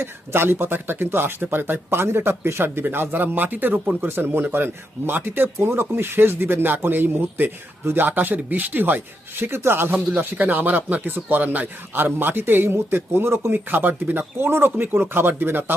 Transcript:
জালি পাতাটা কিন্তু আসতে পারে, তাই পানির একটা প্রেশার দিবেন। আর যারা মাটিতে রোপণ করেছেন, মনে করেন মাটিতে কোনো রকমই সেচ দিবেন না এখন এই মুহূর্তে। যদি আকাশের বৃষ্টি হয় সেক্ষেত্রে আলহামদুলিল্লাহ, সেখানে আমার আপনার কিছু করার নাই। আর মাটিতে এই মুহূর্তে কোনো রকমই খাবার দিবে না, কোনো রকমই কোনো খাবার দিবে না।